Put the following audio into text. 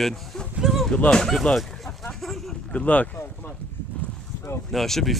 Good. Good luck. Good luck. Good luck. Come on. Go. No, it should be.